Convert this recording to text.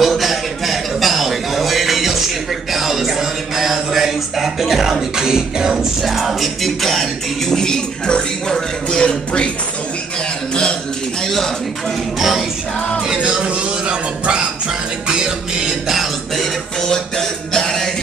I can pack a 40. Going in your shit regardless. 100 miles, I ain't stopping. I'ma keep on shouting. If you got it, then you heat. Heard he working with a brick, so we got another leak. Hey, look, hey, in the hood, I'm a problem trying to get $1 million, baby, for a dozen dollar.